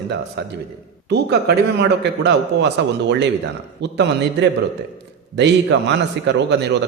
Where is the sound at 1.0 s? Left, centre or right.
Right.